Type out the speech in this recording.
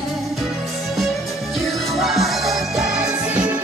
You are the dancing.